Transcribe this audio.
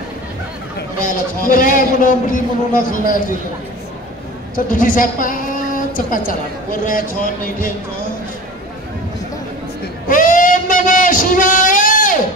कोराय् मनू, मुली मनू नं खँ ल्हानादी। छ दुथि सा पाचा पाचा ला। कोराय् छं नइ थें च्वं। ओम नमः शिवाय।